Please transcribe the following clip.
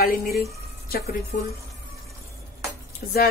काळी मिरी, चक्री फूल.